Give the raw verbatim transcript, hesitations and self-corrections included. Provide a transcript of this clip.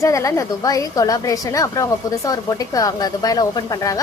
அதெல்லாம் இந்த Dubai collaboration. அப்புறம் அவங்க புதுசாக ஒரு பொட்டிக் அங்கே துபாயில் ஓப்பன் பண்ணுறாங்க.